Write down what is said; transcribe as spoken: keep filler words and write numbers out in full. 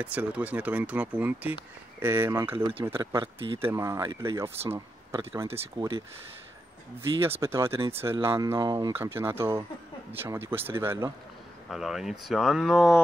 Dove tu hai segnato ventuno punti e mancano le ultime tre partite, ma i playoff sono praticamente sicuri. Vi aspettavate all'inizio dell'anno un campionato, diciamo, di questo livello? Allora, inizio anno.